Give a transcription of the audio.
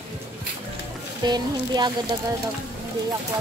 Then, hindi ako.